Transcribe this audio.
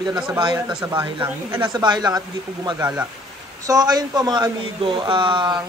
Nasa bahay at nasa bahay lang. Ay, nasa bahay lang at hindi po gumagala. So, ayun po mga amigo, ang